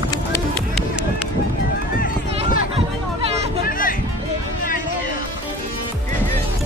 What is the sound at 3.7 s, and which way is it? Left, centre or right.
Music, left.